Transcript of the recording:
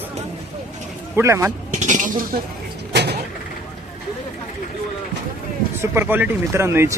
कुठला आहे माल? सुपर क्वालिटी मित्रांनो याची.